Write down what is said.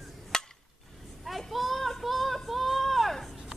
Hey, 4, 4, 4.